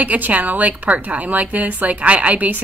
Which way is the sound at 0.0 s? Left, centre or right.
Right.